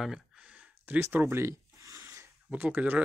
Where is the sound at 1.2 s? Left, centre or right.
Right.